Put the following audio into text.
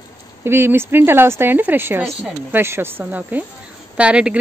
ఇవి మిస్ప్రింట్ ఎలా వస్తాయండి? ఫ్రెష్ వస్తుంది. Okay, parrot.